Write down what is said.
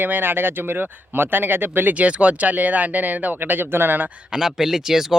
ఏమైనా అడగచ్చు మీరు. మొత్తానికైతే పెళ్లి చేసుకోవచ్చా లేదా అంటే నేనైతే ఒకటే చెప్తున్నాను అన్న, పెళ్లి చేసుకో.